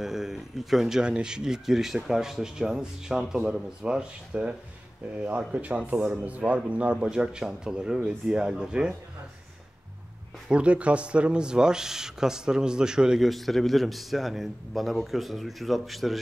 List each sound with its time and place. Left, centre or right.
0.0 s speech: centre
10.5 s speech: centre
13.3 s a man's voice: centre